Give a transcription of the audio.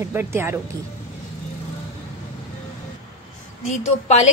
झटपट तैयार होगी। जी तो पालक।